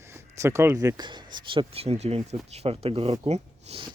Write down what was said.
Cokolwiek sprzed 1904 roku.